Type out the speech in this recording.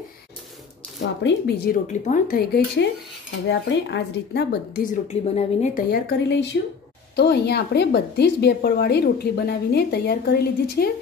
તો આપણી બીજી રોટલી પણ થઈ ગઈ છે. હવે આપણે આ જ રીતના બધી જ રોટલી બનાવીને તૈયાર કરી લઈશું. તો અહીંયા આપણે બધી જ બે પડવાળી રોટલી બનાવીને તૈયાર કરી લીધી છે.